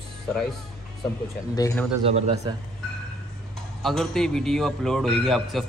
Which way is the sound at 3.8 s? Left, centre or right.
Centre.